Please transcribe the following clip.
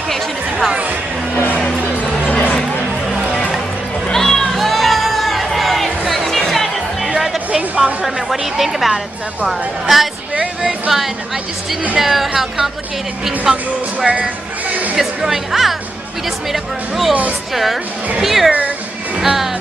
Education is empowerment. You're at the ping pong tournament. What do you think about it so far? It's very, very fun. I just didn't know how complicated ping pong rules were because growing up, we just made up our own rules. Sure. And here,